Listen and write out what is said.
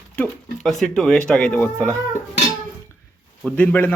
ಇಷ್ಟು ಹಸಿಟ್ಟು ವೇಸ್ಟ್ ಆಗೈತೆ ಹೋದ ಸಲ. ಉದ್ದಿನ ಬೇಳೆ.